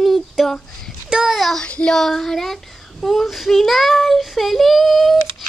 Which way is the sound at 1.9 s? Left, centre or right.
Centre.